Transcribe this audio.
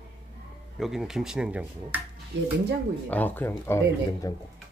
여기는 김치냉장고. 예, 냉장고입니다. 아, 그냥 네네. 냉장고.